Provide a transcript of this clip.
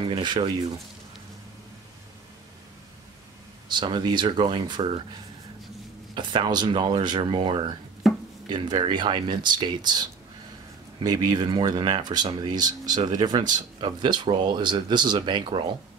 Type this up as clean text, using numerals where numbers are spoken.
I'm going to show you. Some of these are going for $1,000 or more in very high mint states. Maybe even more than that for some of these. So the difference of this roll is that this is a bankroll.